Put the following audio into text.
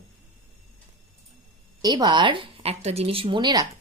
এবার একটা জিনিস মনে রাখতে।